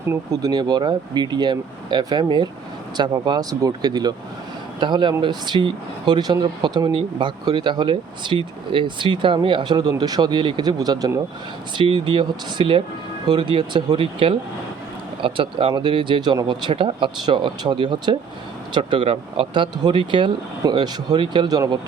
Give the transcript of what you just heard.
পুদুনিয়ে ভরা BDMFM এর চাপাবাজ বোর্ডকে দিল। তাহলে আমরা শ্রী হরিচন্দ্র প্রথমে নিই, ভাগ করি। তাহলে শ্রীটা আমি আসলে দন্ত স দিয়ে লিখেছি বোঝার জন্য। শ্রী দিয়ে হচ্ছে সিলেট, হরি দিয়ে হচ্ছে হরিকেল, অর্থাৎ আমাদের যে জনপদ সেটা, আর ছ দিয়ে হচ্ছে চট্টগ্রাম। অর্থাৎ হরিকেল জনপদ।